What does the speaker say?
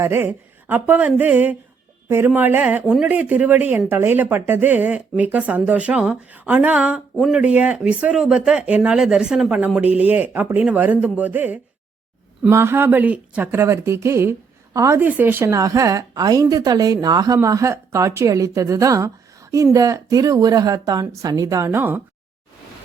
அப்ப பெருமாளை, உன்னுடைய திருவடி என் தலையில பட்டது மிக்க சந்தோஷம், ஆனா உன்னுடைய விஸ்வரூபத்தை என்னால தரிசனம் பண்ண முடியலையே அப்படின்னு வருந்தும் போது மகாபலி சக்கரவர்த்திக்கு ஆதிசேஷனாக 5 தலை நாகமாக காட்சி அளித்ததுதான் இந்த திரு ஊரகத்தான் சன்னிதானம்.